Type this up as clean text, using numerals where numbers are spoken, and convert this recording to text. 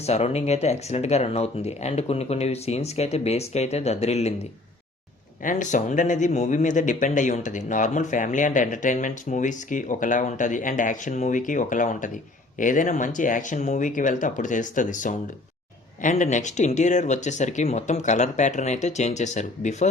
Surrounding అయితే ఎక్సలెంట్గా run అవుతుంది. అండ్ కొన్ని కొన్ని సీన్స్కి అయితే బేస్కి అయితే దద్దరిల్లింది. అండ్ సౌండ్ అనేది మూవీ మీద డిపెండ్ అయ్యి ఉంటుంది. Normal family and entertainments మూవీస్కి ఒకలా ఉంటుంది, అండ్ యాక్షన్ మూవీకి ఒకలా ఉంటుంది. ఏదైనా మంచి యాక్షన్ మూవీకి వెళ్తే అప్పుడు తెలుస్తుంది sound. And next interior వచ్చేసరికి మొత్తం కలర్ ప్యాటర్న్ అయితే చేంజ్ చేశారు. బిఫోర్.